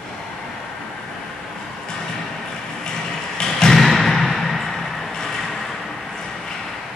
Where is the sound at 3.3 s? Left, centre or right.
Centre.